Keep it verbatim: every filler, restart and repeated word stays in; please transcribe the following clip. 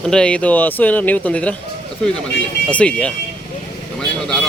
ಅಂದರೆ ಇದು ಹಸು ಏನಾದ್ರು ನೀವು ತಂದಿದ್ರಾ? ಹಸು ಇದೆ ಮನೇಲಿ. ಹಸು ಇದೆಯಾ? ನಮ್ಮ ಮನೇಲಿ ಒಂದು ಆರು.